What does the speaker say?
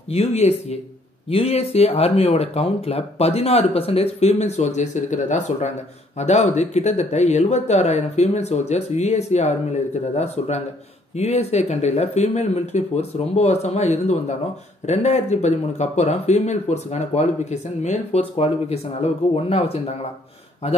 USA ஆர்மியோட கவுண்ட்ல 16% female soldiers இருக்கிறதா சொல்றாங்க. அதாவது கிட்டத்தட்ட 76,000 female soldiers USA ஆர்மியில் இருக்கிறதா சொல்றாங்க. யூஎஸ்ஏ கண்ட்ரியில் female military force ரொம்ப வருஷமாக இருந்து வந்தாலும் 2013க்கு அப்புறம் ஃபீமேல் ஃபோர்ஸுக்கான குவாலிஃபிகேஷன் மேல் ஃபோர்ஸ் குவாலிஃபிகேஷன் அளவுக்கு ஒன்றா வச்சிருந்தாங்களாம்.